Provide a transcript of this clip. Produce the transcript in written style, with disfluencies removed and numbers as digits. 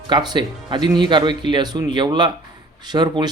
कापसे आदींनी ही कारवाई केली असून येवला शहर पोलीस.